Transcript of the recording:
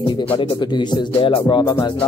Leave it by the producers, they're like, raw, my man's not.